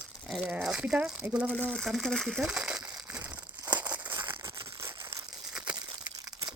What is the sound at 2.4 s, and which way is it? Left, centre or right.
Crumpling, centre.